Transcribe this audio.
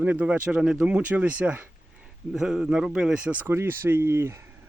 Вони до вечора не домучилися, наробилися скоріше і.